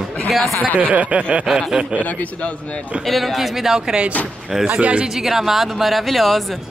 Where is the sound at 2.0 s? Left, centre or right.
Left.